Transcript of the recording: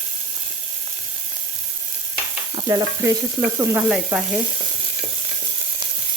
आपल्याला फ्रेशच लसूण घालायचं आहे.